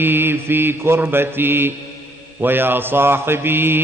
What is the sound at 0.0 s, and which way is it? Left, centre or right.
Mantra, right.